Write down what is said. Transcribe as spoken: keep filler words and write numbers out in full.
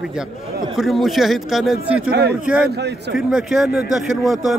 كل مشاهد قناة زيتون مرجان في المكان داخل الوطن.